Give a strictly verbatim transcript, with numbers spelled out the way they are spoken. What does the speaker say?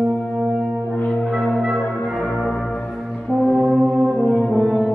(no speech)